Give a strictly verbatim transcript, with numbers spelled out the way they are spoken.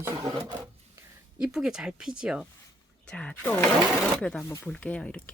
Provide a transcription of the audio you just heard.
식으로 이쁘게 잘 피지요. 자, 또 옆에도 한번 볼게요. 이렇게.